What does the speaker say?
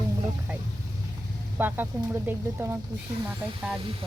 কুমড়ো খাই। পাকা কুমড়ো দেখলে তো আমার পুষির মাথায় কাজই করে।